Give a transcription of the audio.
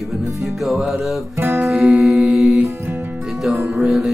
Even if you go out of key, it don't really.